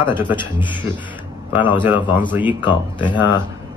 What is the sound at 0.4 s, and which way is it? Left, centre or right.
Speech, centre.